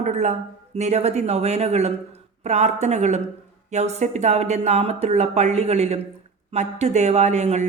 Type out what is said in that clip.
കൊണ്ടുള്ള നിരവധി നൊവേനകളും പ്രാർത്ഥനകളും യൗസേപ്പിതാവിന്റെ നാമത്തിലുള്ള പള്ളികളിലും മറ്റു ദേവാലയങ്ങളിലും.